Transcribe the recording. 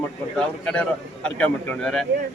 ಮಾಡ್ಕೊಳ್ತಾರೆ, ಅವ್ರ ಕಡೆಯವರು ಹರಕೆ ಮಾಡ್ಕೊಂಡಿದ್ದಾರೆ.